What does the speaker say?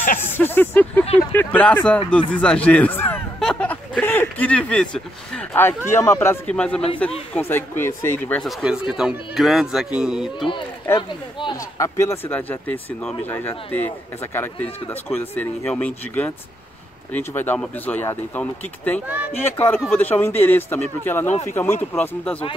Praça dos Exageros. Que difícil. Aqui é uma praça que mais ou menos você consegue conhecer diversas coisas que estão grandes aqui em Itu. Pela cidade já ter esse nome, já ter essa característica das coisas serem realmente gigantes, a gente vai dar uma bisoiada então no que tem. E é claro que eu vou deixar o endereço também, porque ela não fica muito próximo das outras.